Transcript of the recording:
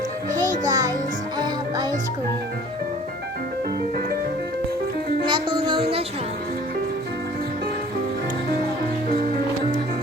Hey guys, I have ice cream. Natunaw na siya.